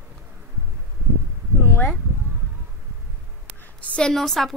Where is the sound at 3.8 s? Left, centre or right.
Centre.